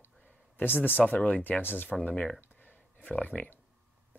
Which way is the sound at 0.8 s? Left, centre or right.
Left.